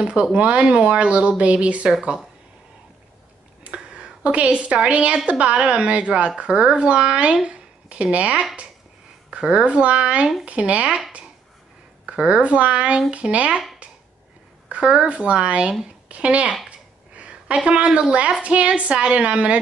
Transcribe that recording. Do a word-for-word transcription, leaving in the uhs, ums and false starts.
And put one more little baby circle. Okay, starting at the bottom, I'm going to draw a curved line, connect, curved line, connect, curved line, connect, curved line, connect. I come on the left-hand side and I'm going to